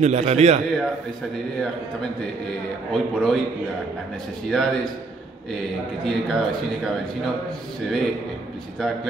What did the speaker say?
La realidad. Esa es la idea, justamente, hoy por hoy las necesidades que tiene cada vecino y cada vecino se ve explicitada.